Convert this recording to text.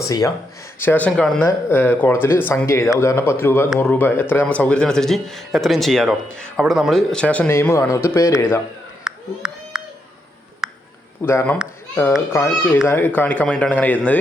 ചെയ്യുക. ശേഷം കാണുന്ന കോളത്തിൽ സംഖ്യ എഴുതുക. ഉദാഹരണം 10 രൂപ, 100 രൂപ, എത്ര നമ്മുടെ സൗകര്യത്തിനനുസരിച്ച് എത്രയും ചെയ്യാമല്ലോ. അവിടെ നമ്മൾ ശേഷം നെയിം കാണുന്നത് പേര് എഴുതാം. ഉദാഹരണം എഴുതാൻ കാണിക്കാൻ വേണ്ടിയിട്ടാണ് ഇങ്ങനെ എഴുതുന്നത്.